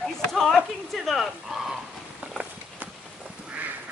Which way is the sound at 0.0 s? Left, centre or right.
Centre.